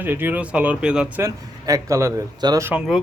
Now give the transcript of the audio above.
এটিরও সালোয়ার পেয়ে যাচ্ছেন এক কালারের। যারা সংগ্রহ।